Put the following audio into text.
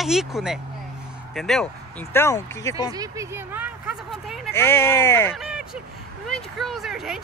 Rico, né? Entendeu? Então, o que que acontece? Vocês vivem pedindo, ah, casa container, caminhão, caminhonete, Land Cruiser, gente.